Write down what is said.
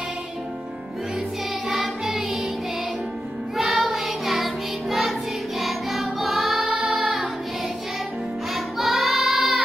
Rooted and believing, growing as we grow together, one vision and one.